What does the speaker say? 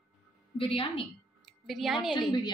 Biryani. ಬಿರಿಯಾನಿಯಲ್ಲಿ.